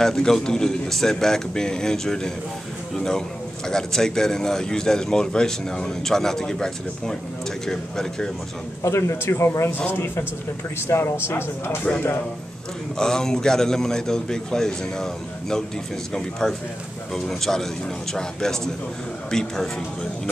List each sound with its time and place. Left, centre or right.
0.0 s a man's voice: centre
8.8 s a man's voice: left
9.2 s speech: left
9.8 s speech: left
12.9 s a man's voice: centre
16.1 s a man's voice: centre